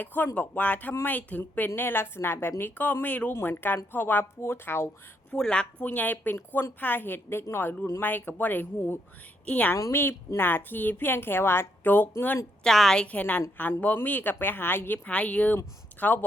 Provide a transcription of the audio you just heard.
คนบอกว่าทำไมถึงเป็นในลักษณะแบบนี้ก็ไม่รู้เหมือนกัน เพราะว่าผู้เฒ่าผู้หลักผู้ใหญ่เป็นคนพาเฮ็ด เด็กน้อยรุ่นใหม่ก็บ่ได้ฮู้อิหยัง มีหน้าที่เพียงแค่ว่าจกเงินจ่ายแค่นั้น หั้นบ่มีก็ไปหาหยิบหายืมเขา